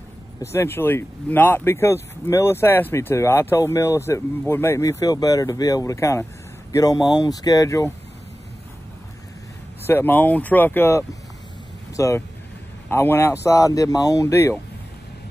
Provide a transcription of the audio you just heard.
Essentially, not because Millis asked me to. I told Millis it would make me feel better to be able to kind of get on my own schedule, set my own truck up. So I went outside and did my own deal.